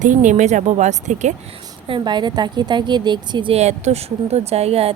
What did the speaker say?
নেমে যাব বাস থেকে। বাইরে তাকিয়ে তাকিয়ে দেখছি যে এত সুন্দর জায়গা।